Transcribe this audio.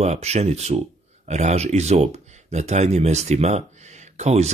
Pšenicu, raž i zob na tajnim mestima, kao i.